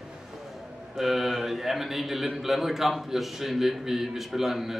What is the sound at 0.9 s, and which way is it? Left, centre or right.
A man's voice, centre.